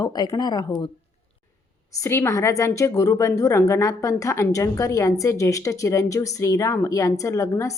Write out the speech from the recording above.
ऐकणार आहोत. श्री महाराजांचे गुरुबंधू रंगनाथपंत अंजनकर यांचे ज्येष्ठ चिरंजीव श्रीराम यांचं लग्न.